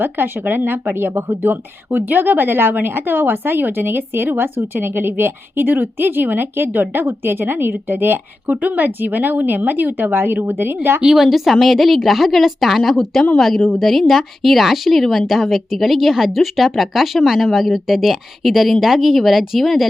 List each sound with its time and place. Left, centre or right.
0.0 s speech: right
11.0 s speech: centre